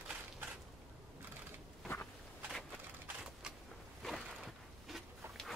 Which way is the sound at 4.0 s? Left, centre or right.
Centre.